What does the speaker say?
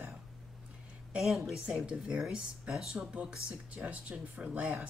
And we saved a very special book suggestion for last.